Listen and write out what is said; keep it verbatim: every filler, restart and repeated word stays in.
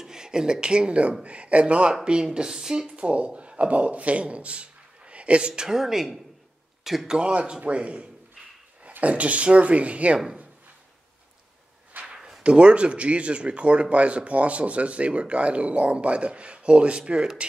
In the kingdom and not being deceitful about things. It's turning to God's way and to serving Him. The words of Jesus recorded by his apostles as they were guided along by the Holy Spirit.